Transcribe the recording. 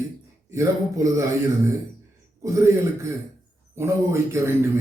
இரவு பொழுது ஆகிறது, குதிரைகளுக்கு உணவு வைக்க வேண்டுமே.